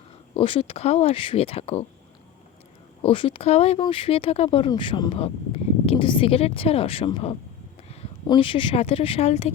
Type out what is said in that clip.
ওষুধ খাও আর শুয়ে থাকো। ওষুধ খাওয়া এবং শুয়ে থাকা বরং সম্ভব, কিন্তু সিগারেট ছাড়া অসম্ভব। 1917 সাল থেকে।